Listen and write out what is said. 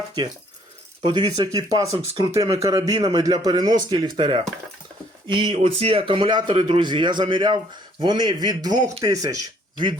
Подивіться, який пасок з крутими карабінами для переноски ліхтаря. І оці акумулятори, друзі, я заміряв, вони від 2000, від